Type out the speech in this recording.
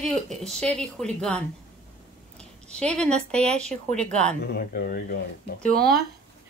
Шеви хулиган. Шеви настоящий хулиган. Oh my God, where are you going? Да.